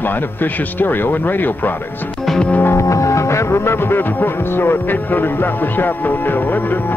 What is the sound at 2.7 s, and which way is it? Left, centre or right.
Music, left.